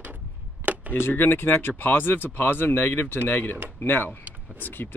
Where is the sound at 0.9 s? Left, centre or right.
Left.